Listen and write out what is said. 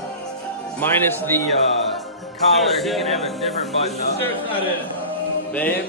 Minus the collar, he can have a different button up. Shirt's not in. Babe?